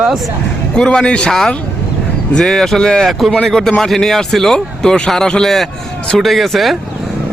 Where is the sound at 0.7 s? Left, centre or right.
Centre.